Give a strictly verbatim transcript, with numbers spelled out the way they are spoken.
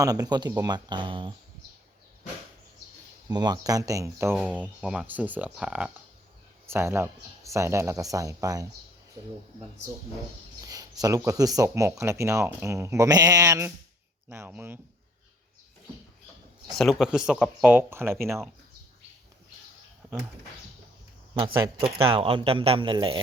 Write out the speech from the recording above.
น่ะเป็นคนที่บ่มักอ่าบ่มักการแต่งตัวบ่มักซื้อเสื้อผ้าใส่แล้วใส่ได้แล้วก็ใส่ไป สรุปมันซกมก สรุปก็คือสกมกหั้นแหละพี่น้องอืมบ่แม่นหนาวมึง สรุปก็คือสกปรกหั้นแหละพี่น้องเออมักใส่ตัวเก่าเอาดำๆแหล่ๆ